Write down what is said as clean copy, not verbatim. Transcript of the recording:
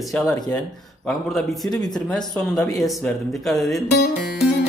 Çalarken bakın burada bitirir bitirmez sonunda bir es verdim. Dikkat edin.